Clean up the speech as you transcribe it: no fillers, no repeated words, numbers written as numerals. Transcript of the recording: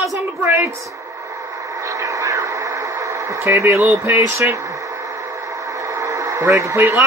On the brakes. Okay, be a little patient. We're going to complete lap.